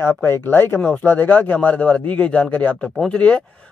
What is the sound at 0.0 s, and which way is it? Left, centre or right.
Speech, left.